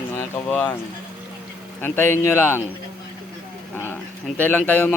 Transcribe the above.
Mga kabuang. Antayin nyo lang. Hintay lang kayo.